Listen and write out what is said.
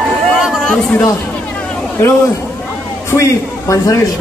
고맙습니다. 여러분, 후이 많이 사랑해주시고.